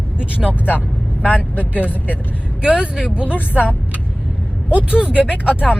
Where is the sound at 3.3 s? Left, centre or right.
Left.